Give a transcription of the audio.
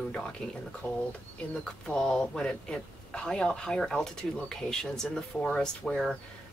Boondocking in the cold, in the fall, when at higher altitude locations in the forest where